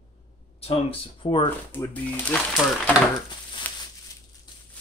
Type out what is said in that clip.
Tongue support would be this part here.